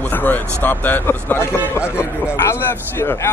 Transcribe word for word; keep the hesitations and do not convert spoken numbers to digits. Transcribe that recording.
With bread. Stop that. Let's not I can't, I can't do that. I left shit out.